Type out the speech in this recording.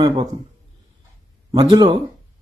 అయిపోతుంది. మధ్యలో.